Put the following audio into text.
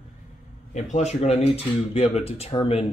And plus, you're going to need to be able to determine